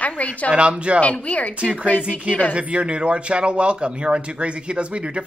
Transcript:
I'm Rachel. And I'm Joe. And we are Two Crazy Ketos. If you're new to our channel, welcome. Here on Two Crazy Ketos, we do different